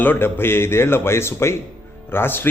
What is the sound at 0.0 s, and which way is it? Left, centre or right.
A man's voice, left.